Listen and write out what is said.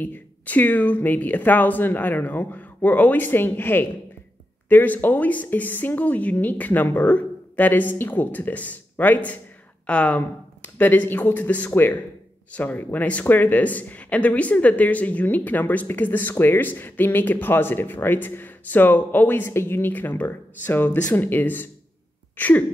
2, maybe 1,000, I don't know. We're always saying, hey, there's always a single unique number that is equal to this, right? That is equal to the square. Sorry, when I square this, and the reason that there's a unique number is because the squares, they make it positive, right? So always a unique number. So this one is true.